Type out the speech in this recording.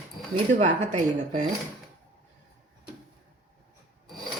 மெதுவாக தையுங்க ஃப்ரெண்ட்ஸ்.